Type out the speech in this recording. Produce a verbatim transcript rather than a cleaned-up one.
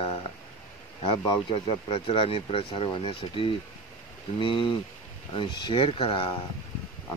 ह्या बावच्याचा प्रचार आणि प्रसार होण्यासाठी तुम्ही शेअर करा.